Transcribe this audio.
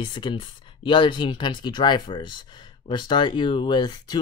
Against the other team, Penske drivers. We'll start you with 2